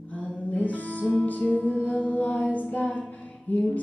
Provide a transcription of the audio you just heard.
I listen to the lies that you